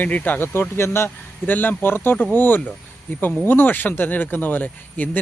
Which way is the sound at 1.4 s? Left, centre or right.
Left.